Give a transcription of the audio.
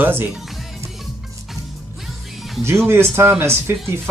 Was he? Julius Thomas, 55.